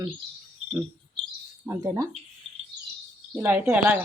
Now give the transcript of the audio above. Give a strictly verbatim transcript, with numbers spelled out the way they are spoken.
అంతేనా? ఇలా అయితే ఎలాగా?